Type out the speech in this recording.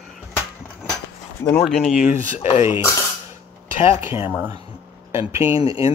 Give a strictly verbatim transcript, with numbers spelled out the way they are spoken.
Then we're gonna use a tack hammer and peen the